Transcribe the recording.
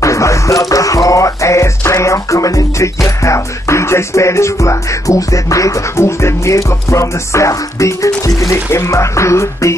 Another hard ass jam coming into your house. DJ Spanish Fly, who's that nigga? Who's that nigga from the south? Be kicking it in my hood, be.